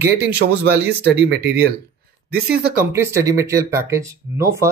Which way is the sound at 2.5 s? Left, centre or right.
Centre.